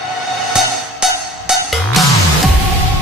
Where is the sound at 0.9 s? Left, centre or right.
Centre.